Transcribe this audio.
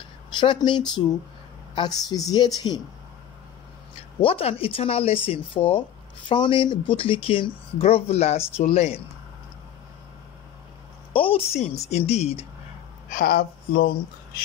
threatening to asphyxiate him. What an eternal lesson for frowning, bootlicking grovelers to learn. Old sins indeed have long.